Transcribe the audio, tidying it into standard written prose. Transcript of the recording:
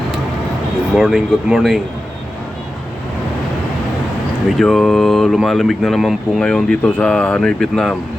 Good morning, good morning. Medyo lumalamig na naman po ngayon dito sa Hanoi, Vietnam.